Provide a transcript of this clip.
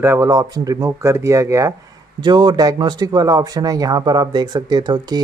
रहा है वाला ऑप्शन रिमूव कर दिया गया है। जो डायग्नोस्टिक वाला ऑप्शन है यहाँ पर आप देख सकते हो कि।